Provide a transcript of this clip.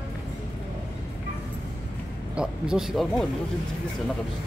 あ、味噌汁、あ、まだ味噌汁付きですよ。なんか味噌